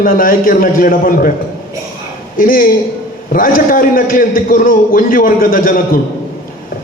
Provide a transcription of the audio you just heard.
ನಾಯಕಿಯರ್ ನಕ್ಲೇಡ ಪನ್ಪೆ. ಇನಿ ರಾಜಕಾರಿ ನಕ್ಲೇನ್ ತಿಕ್ಕುರ್ನು ಒಂಜಿ ವರ್ಗದ ಜನಕುಲು.